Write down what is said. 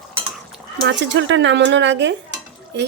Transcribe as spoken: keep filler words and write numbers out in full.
মাছের ঝোলটা নামানোর আগে এই।